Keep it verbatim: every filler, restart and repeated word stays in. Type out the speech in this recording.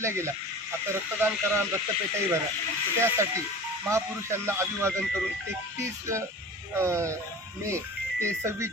गेला. आता रक्तदान करा आणि रक्तपेढ्याही भरा. तर त्यासाठी महापुरुषांना अभिवादन करून एकतीस मे ते सव्वीस.